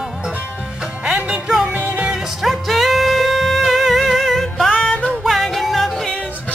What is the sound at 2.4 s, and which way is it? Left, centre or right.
Music, centre.